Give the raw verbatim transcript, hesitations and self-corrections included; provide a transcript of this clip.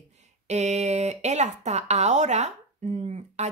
Eh, él hasta ahora mm, ha